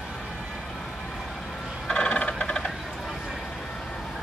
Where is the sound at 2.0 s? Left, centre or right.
Left.